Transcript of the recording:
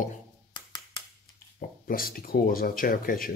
plasticosa, cioè ok, c'è.